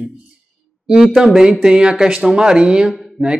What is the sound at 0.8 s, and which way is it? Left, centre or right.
A man's voice, centre.